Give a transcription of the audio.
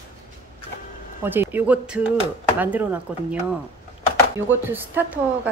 어제 요거트 만들어 놨거든요. 요거트 스타터가.